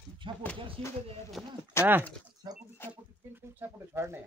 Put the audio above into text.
6 foot चल सीधे जाए तो ना। हाँ। 6 फुट, 6 फुट, बिल्कुल 6 फुट छोड़ने।